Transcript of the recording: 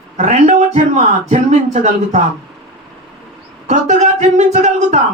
రెండవ జన్మ జన్మించగలుగుతాం, క్రొత్తగా జన్మించగలుగుతాం.